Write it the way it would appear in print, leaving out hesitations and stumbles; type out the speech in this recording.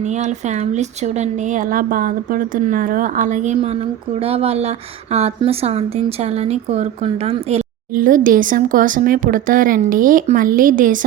వాళ్ళ ఫ్యామిలీస్ చూడండి ఎలా బాధపడుతున్నారో. అలాగే మనం కూడా వాళ్ళ ఆత్మ శాంతించాలని కోరుకుంటాం. వీళ్ళు దేశం కోసమే పుడతారండి. మళ్ళీ దేశం.